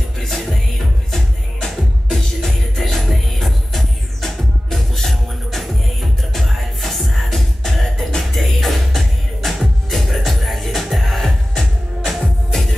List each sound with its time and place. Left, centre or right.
0.2 s music: centre